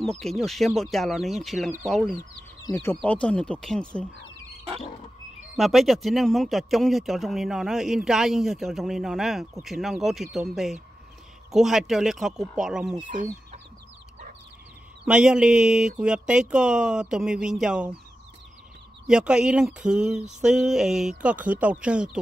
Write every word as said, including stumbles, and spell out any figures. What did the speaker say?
Một cái nhiều xem bộ cha là nó chỉ lần bao li nó cho bao cho nó tổ khen sư mà bây giờ chỉ năng mong cho chống cho cho trong này nó nó in ra nhưng cho cho trong này nó nó cũng chỉ năng có chỉ tôm bề cú hai trở lại khó cú bỏ lòng một xíu mà giờ li cú giờ tây có tụi mình vinh giàu giờ có ý lần khứ sư ấy có khứ tàu chơi.